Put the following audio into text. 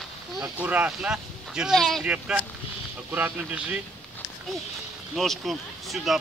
Аккуратно, держись крепко. Аккуратно бежи. Ножку сюда.